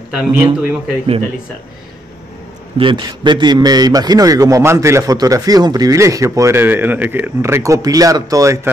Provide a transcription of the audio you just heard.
También tuvimos que digitalizar. Bien, Betty, me imagino que como amante de la fotografía es un privilegio poder recopilar toda esta